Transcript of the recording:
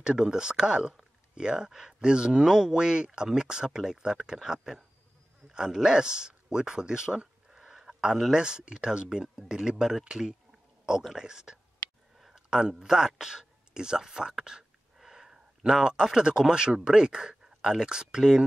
On the skull, yeah, there's no way a mix-up like that can happen. Unless, wait for this one, unless it has been deliberately organized. And that is a fact. Now, after the commercial break, I'll explain.